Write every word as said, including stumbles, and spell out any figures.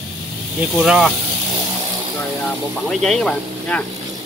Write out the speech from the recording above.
Dây curo, rồi bộ phận lấy giấy các bạn nha.